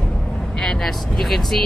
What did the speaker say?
And as you can see,